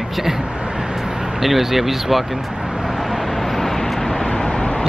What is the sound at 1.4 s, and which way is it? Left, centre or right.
Speech, centre.